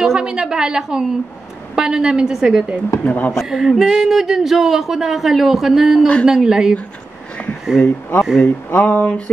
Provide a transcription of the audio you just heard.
So kami na bahala kung paano namin sasagutin. Nanonood yung jowa ko, nakakaloka, nanonood ng live. Wait, wait.